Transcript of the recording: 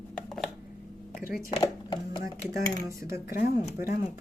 Коротше, накидаємо сюди крему, беремо.